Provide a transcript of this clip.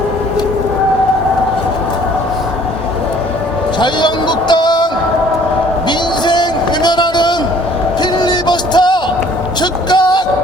자유한국당 민생 외면하는 필리버스터 즉각.